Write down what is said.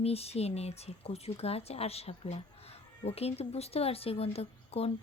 মিশিয়ে নিয়েছে কচু গাছ আর শাপলা। ও কিন্তু বুঝতে পারছে কোনটা।